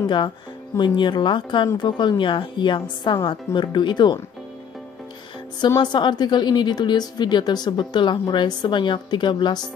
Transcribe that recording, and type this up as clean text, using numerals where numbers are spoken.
Hingga menyerlahkan vokalnya yang sangat merdu itu. Semasa artikel ini ditulis, video tersebut telah meraih sebanyak 13.